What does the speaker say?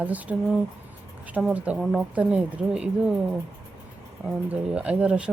ಆದಷ್ಟು ಕಸ್ಟಮರ್ ತೊಗೊಂಡು ಹೋಗ್ತಾನೇ ಇದ್ದರು. ಇದು ಒಂದು 5-6 ವರ್ಷ.